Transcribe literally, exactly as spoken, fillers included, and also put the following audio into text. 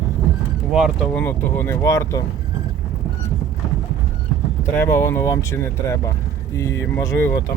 Варто воно того, не варто. Треба воно вам чи не треба. І, можливо, там.